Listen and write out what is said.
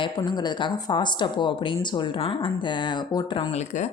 பயப்படணுங்கிறதுக்காக ஃபாஸ்ட்டாக போ அப்படின்னு சொல்கிறான் அந்த ஓட்டுறவங்களுக்கு.